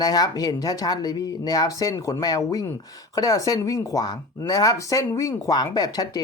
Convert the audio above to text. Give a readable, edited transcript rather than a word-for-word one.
นะครับ เห็นชัดๆเลยพี่นะครับ เส้นขนแมววิ่งเขาเรียกว่าเส้นวิ่งขวางนะครับ เส้นวิ่งขวางแบบชัดเจน